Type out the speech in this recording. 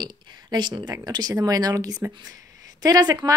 Leśni, tak, oczywiście to moje neologizmy. Teraz jak